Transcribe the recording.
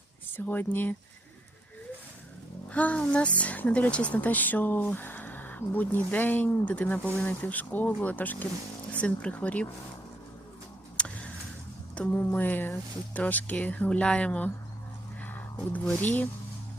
Сьогодні у нас, не дивлячись на те, що будній день, дитина повинна йти в школу, а трошки син прихворів. Тому ми тут трошки гуляємо у дворі.